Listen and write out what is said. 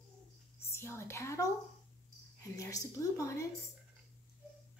See all the cattle? And there's the bluebonnets.